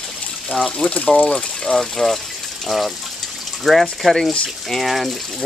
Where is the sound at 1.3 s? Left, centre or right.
Left.